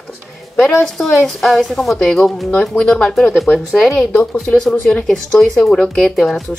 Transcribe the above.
Pero esto es a veces, como te digo, no es muy normal, pero te puede suceder y hay dos posibles soluciones que estoy seguro que te van a